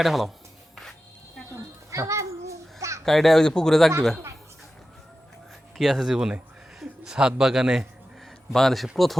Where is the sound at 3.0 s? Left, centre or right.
Centre.